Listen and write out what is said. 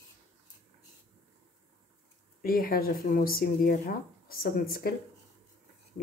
اي حاجة في الموسم ديالها خصها نتكل.